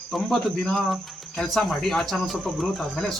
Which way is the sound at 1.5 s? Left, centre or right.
Centre.